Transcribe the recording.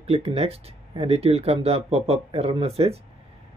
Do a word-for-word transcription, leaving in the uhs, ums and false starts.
Click next and it will come the pop-up error message.